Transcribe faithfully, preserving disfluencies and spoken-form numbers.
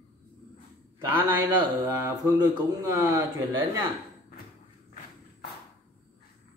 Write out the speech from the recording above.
Cá này là ở phương Đồi Cúng chuyển lên nha.